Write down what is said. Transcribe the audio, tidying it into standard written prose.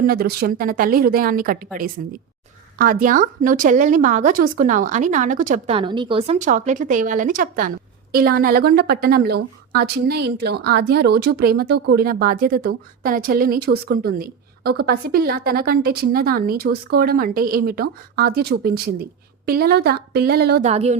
దృశ్యం తన తల్లి హృదయాన్ని కట్టిపడేసింది. ఆద్య, నువ్వు చెల్లెల్ని బాగా చూసుకున్నావు అని నాన్నకు చెప్తాను. నీకోసం చాక్లెట్లు తేవాలని చెప్తాను. ఇలా నల్గొండ పట్టణంలో ఆ చిన్న ఇంట్లో ఆద్య రోజూ ప్రేమతో కూడిన బాధ్యతతో తన చెల్లిని చూసుకుంటుంది. ఒక పసిపిల్ల తనకంటే చిన్నదాన్ని చూసుకోవడం అంటే ఏమిటో ఆద్య చూపించింది. పిల్లలలో దాగి.